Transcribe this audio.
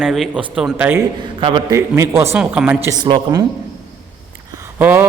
అనేవి వస్తూ ఉంటాయి. కాబట్టి మీకోసం ఒక మంచి శ్లోకము. ఓ.